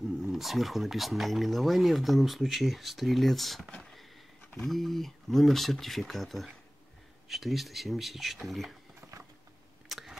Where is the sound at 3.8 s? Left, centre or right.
Centre.